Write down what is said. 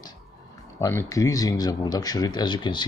I'm increasing the production rate. As you can see.